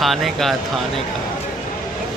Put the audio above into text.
थाने का है, थाने का।